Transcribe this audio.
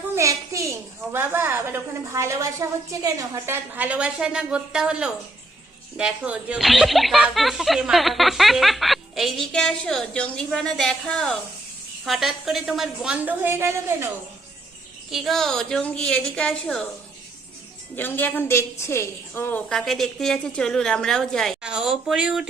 Acting. ও বাবা, আবার ওখানে ভালোবাসা হচ্ছে কেন? হঠাৎ ভালোবাসা না গোত্তা হলো? দেখো জঙ্গি এখন গা ঘষছে, মাথা ঘষছে। এইদিকে আসো, জঙ্গি বানা দেখাও। হঠাৎ করে তোমার বন্ধ হয়ে গেল কেন? কি গো জঙ্গি, এদিকে আসো। জঙ্গি এখন দেখছে, ও কাকে দেখতে যাচ্ছে, চলুন আমরাও যাই। ওপরে উঠে।